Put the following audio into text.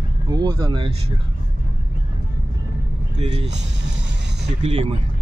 Вот она еще. Пересекли мы.